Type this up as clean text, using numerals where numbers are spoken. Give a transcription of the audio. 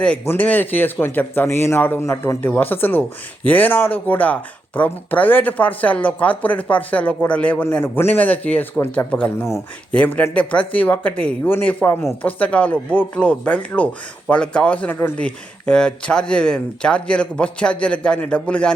గుండె మీద చేసుకొని చెప్తాను, ఈనాడు ఉన్నటువంటి వసతులు ఏనాడు కూడా ప్రైవేటు పాఠశాలలో, కార్పొరేట్ పాఠశాలలో కూడా లేవని నేను గుండె మీద చేసుకొని చెప్పగలను. ఏమిటంటే ప్రతి ఒక్కటి యూనిఫాము, పుస్తకాలు, బూట్లు, బెల్ట్లు, వాళ్ళకి కావాల్సినటువంటి ఛార్జీలకు, బస్ ఛార్జీలకు కానీ డబ్బులు కానీ.